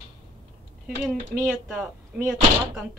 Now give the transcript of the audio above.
Hyvin mieta lakkan.